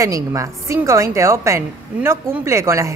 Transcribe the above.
Enigma 520 Open no cumple con las